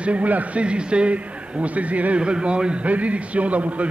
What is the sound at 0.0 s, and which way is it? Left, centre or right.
A man's voice, right.